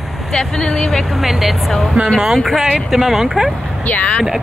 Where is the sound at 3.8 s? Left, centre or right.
Left.